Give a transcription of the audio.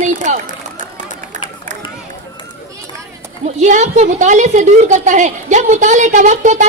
नहीं था। ये आपको मुताले से दूर करता है। जब मुताले का वक्त होता।